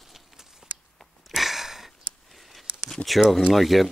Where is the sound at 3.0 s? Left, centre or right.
Centre.